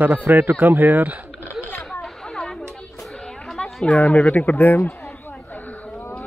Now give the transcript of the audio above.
Are afraid to come here. Yeah, I'm waiting for them.